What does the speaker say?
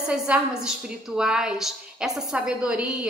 Essas armas espirituais, essa sabedoria.